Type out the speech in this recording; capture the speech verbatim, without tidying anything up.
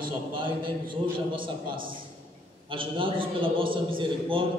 Ó Pai, dai-nos hoje a vossa paz. Ajudados pela vossa misericórdia,